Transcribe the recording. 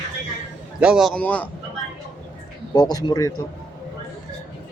Dawa ka mo nga. Focus mo rito.